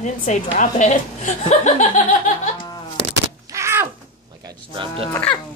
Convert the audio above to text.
I didn't say drop it. Like I just dropped it.